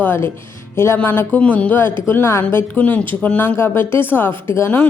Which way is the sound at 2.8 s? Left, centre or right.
Left.